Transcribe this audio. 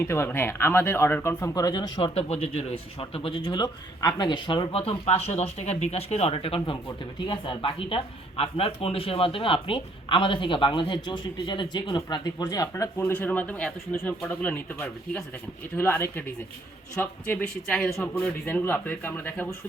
নিতে পারবেন। হ্যাঁ, আমাদের অর্ডার কনফার্ম করার জন্য শর্ত প্রযোজ্য রয়েছে। শর্ত প্রযোজ্য হলো আপনাকে সর্বপ্রথম 510 টাকা বিকাশ করে অর্ডারটা কনফার্ম করতে হবে, ঠিক আছে? আর বাকিটা আপনার কন্ডিশনের মাধ্যমে আপনি আমাদের থেকে বাংলাদেশের 64 জেলার যে কোনো প্রান্তিক পর্যায়ে আপনারা কন্ডিশনের মাধ্যমে এত সুন্দর সুন্দর প্রোডাক্টগুলো নিতে পারবেন, ঠিক আছে? দেখেন, এটা হলো আরেকটা ডিজাইন, সবচেয়ে বেশি চাহিদা সম্পূর্ণ ডিজাইনগুলো আপনাদেরকে আমরা দেখাবো।